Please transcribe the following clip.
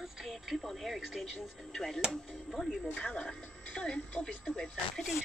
Hair clip-on hair extensions to add length, volume or colour. Phone or visit the website for details.